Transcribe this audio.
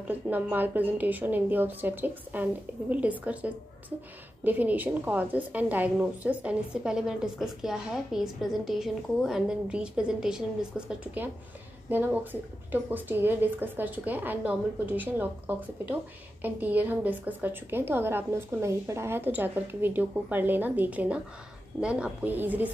Malpresentation in the obstetrics and we will discuss its definition, causes and diagnosis. And इससे पहले मैंने discuss किया है फेस presentation को and then breech presentation हम डिस्कस कर चुके हैं। Then हम occipito posterior discuss कर चुके हैं and normal position occipito anterior हम डिस्कस कर चुके हैं। तो अगर आपने उसको नहीं पढ़ा है तो जाकर के वीडियो को पढ़ लेना, देख लेना, then आपको ये ईजिली।